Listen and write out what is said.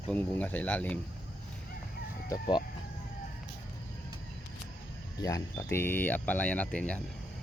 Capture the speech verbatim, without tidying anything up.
Pong bunga sa ilalim. Ito po. Yan, pati apalaya natin yan.